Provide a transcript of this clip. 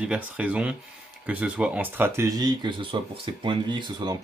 Diverses raisons, que ce soit en stratégie, que ce soit pour ses points de vie, que ce soit dans